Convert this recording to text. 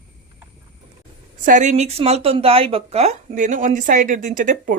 ಸರಿ ಮಿಕ್ಸ್ ಮಲ್ತೊಂದು ಆಯಿ ಬೊಕ್ಕ ದೇನು ಒಂಜಿ ಸೈಡ್ ದಿಂಚ ದೆಪ್ಪೊಡು.